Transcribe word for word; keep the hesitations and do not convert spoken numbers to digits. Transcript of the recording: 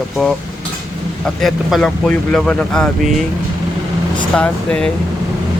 Po. At ito pa lang po yung laman ng aming stante.